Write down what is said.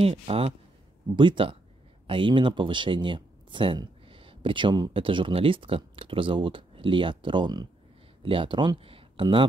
А быта, а именно повышение цен. Причем эта журналистка, которую зовут Лиат Рон, она